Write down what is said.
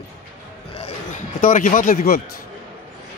Þetta var ekki fallegt í kvöld.